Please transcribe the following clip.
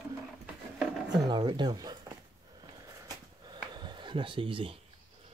and lower it down. And that's easy.